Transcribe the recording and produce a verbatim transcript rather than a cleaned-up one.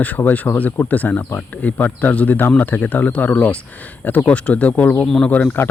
সবাই সহজে করতে চায় না পাট। এই পাটটার যদি দাম না থাকে তাহলে তো আরও লস, এত কষ্ট। তো মনে করেন কাটা।